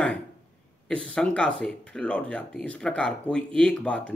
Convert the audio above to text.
इस शंका से फिर लौट जाती हैं। इस प्रकार कोई एक बात।